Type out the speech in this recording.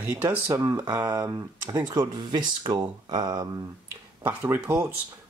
He does some, I think it's called Viscul battle reports,